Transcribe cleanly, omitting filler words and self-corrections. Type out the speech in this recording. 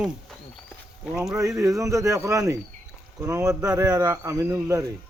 ও আমরা এই দুইজন তো দেখরানি, কোন দারে আর আমিনুল্লাহ রে।